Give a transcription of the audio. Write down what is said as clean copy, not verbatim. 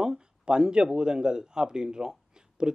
பஞ்சபூதங்கள் அப்படின்றோம்.